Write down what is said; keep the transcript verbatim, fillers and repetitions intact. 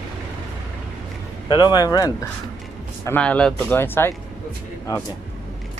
Hello, my friend. Am I allowed to go inside? Okay.